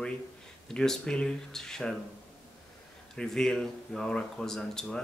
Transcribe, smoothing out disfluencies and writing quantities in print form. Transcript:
That your Spirit shall reveal your oracles unto us.